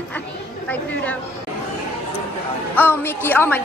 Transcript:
Bye, Pluto. Oh, Mickey. Oh my